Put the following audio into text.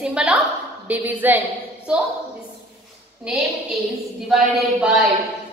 Symbol of division. So this name is divided by.